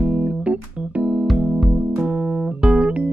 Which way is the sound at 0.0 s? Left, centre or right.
Right.